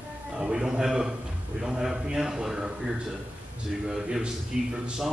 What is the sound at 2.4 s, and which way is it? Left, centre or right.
Speech, right.